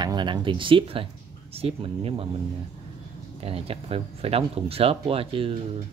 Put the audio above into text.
Nặng là nặng tiền ship thôi. Ship mình nếu mà mình cái này chắc phải đóng thùng xốp quá chứ.